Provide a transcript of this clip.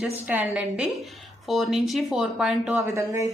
Stand అండి. 4 నుంచి 4.2 ఆ విధంగా.